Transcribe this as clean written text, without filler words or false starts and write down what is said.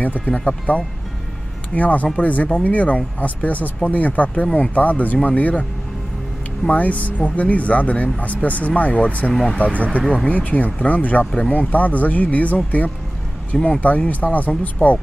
Aqui na capital, em relação, por exemplo, ao Mineirão. As peças podem entrar pré-montadas de maneira mais organizada, né? As peças maiores sendo montadas anteriormente e entrando já pré-montadas agilizam o tempo de montagem e instalação dos palcos.